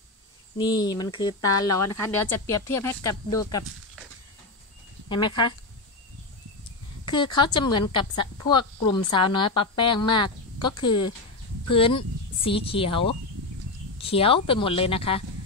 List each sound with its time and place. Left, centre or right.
0.6 s speech: centre
5.1 s speech: centre
7.1 s speech: centre